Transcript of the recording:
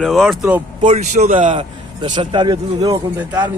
El vostro polso da saltar via tuto, devo contentarmi.